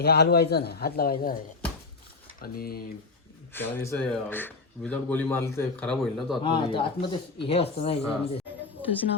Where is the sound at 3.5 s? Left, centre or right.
Centre.